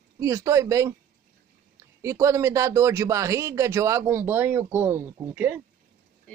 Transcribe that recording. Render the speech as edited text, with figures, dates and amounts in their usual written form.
E estou bem. E quando me dá dor de barriga, eu hago um banho com quê?